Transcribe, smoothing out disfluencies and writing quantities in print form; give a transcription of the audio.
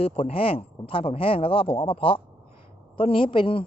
ผลแห้ง ผมทานผลแห้งแล้วก็ผมเอามาเพาะ ต้นนี้เป็น